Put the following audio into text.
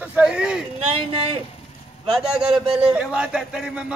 तो सही। नहीं नहीं, वादा करो पहले। ये वादा तेरी मैं।